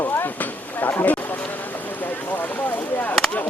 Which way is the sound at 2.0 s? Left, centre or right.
Left.